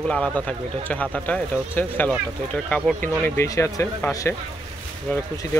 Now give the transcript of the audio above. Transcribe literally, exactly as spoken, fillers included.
আলাদা থাকবে। এটা হচ্ছে হাতাটা, এটা হচ্ছে সালোয়ারটা। তো এটার কাপড় কিন্তু অনেক বেশি আছে পাশে, আপনারা কুচি দিয়ে।